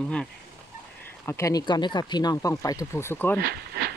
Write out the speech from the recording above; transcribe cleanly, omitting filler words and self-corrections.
มาก เอาแค่นี้ก่อนเด้อค่ะพี่น้องป้องปายทุกผู้ทุกคน